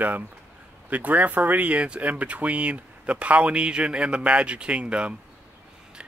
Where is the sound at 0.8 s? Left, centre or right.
Right.